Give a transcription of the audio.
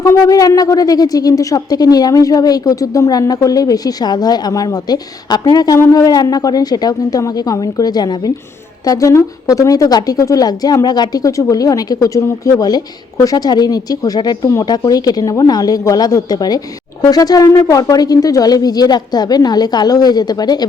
রকমভাবে রান্না করে দেখেছি, কিন্তু সবথেকে নিরামিষভাবে এই কচুর দম রান্না করলেই বেশি স্বাদ হয় আমার মতে। আপনারা কেমনভাবে রান্না করেন সেটাও কিন্তু আমাকে কমেন্ট করে জানাবেন। তার জন্য প্রথমেই তো গাটি কচু লাগছে, আমরা গাটি কচু বলি, অনেকে কচুরমুখিও বলে। খোসা ছাড়িয়ে নিচ্ছি, খোসাটা একটু মোটা করেই কেটে নেবো, নাহলে গলা ধরতে পারে। খোসা ছাড়ানোর পরপরই কিন্তু জলে ভিজিয়ে রাখতে হবে, নাহলে কালো হয়ে যেতে পারে।